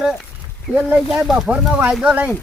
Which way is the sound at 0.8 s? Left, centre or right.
Centre.